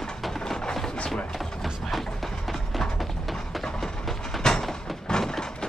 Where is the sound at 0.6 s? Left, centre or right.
Centre.